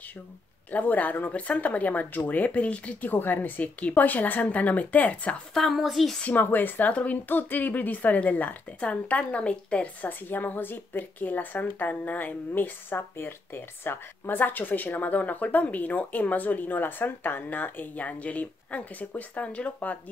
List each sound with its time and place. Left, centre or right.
0.7 s speech: left
3.1 s speech: left
5.5 s speech: centre
6.2 s speech: left
6.9 s a woman's voice: left
7.2 s speech: left
8.7 s a woman's voice: left
10.0 s speech: left